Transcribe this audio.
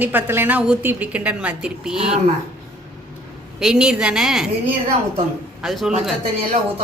பத்தலைன்னா ஊற்றி இப்படி கிண்டணுமா திருப்பி? ஆமாம். வெந்நீர் தானே? வெந்நீர் தான் ஊற்றணும். அது சொல்லுங்க. பச்சை தண்ணியெல்லாம் ஊற்ற.